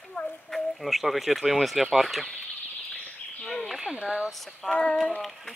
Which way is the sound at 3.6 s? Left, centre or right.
Centre.